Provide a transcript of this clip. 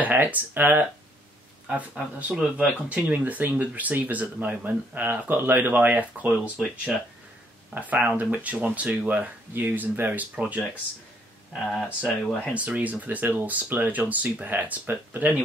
Superhet, I'm sort of continuing the theme with receivers at the moment. I've got a load of IF coils which I found and which I want to use in various projects. So hence the reason for this little splurge on Superhet. But anyway,